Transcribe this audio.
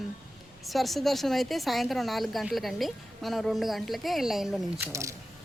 స్పర్శ దర్శనం అయితే సాయంత్రం 4 గంటలకండి. మనం 2 గంటలకే లైన్లో నించోవాలి.